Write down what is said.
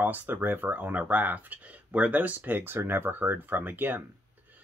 Across the river on a raft, where those pigs are never heard from again.